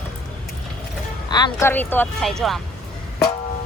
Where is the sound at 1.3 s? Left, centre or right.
Centre.